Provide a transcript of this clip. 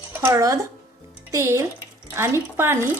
हळद, तेल आणि पाणी.